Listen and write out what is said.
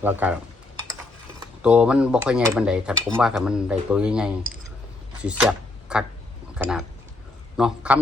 แล้วก็ โตมันบ่ค่อยใหญ่ปานใด คันผมว่าคันมันได้โตใหญ่ๆ สิแซ่บคักขนาดเนาะ คำ